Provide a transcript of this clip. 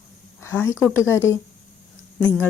Hi കൂട്ടുകാരെ, നിങ്ങൾ.